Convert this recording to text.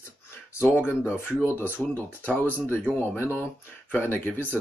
sorgen dafür, dass Hunderttausende junger Männer für eine gewisse